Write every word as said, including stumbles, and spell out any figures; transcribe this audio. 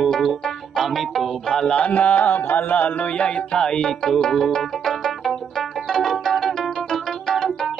আমি তো ভালা না, ভালা লইয়াই থাইকো।